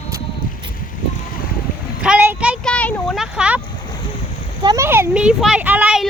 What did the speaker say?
ทะเลใกล้ๆหนูนะครับ จะไม่เห็นมีไฟอะไร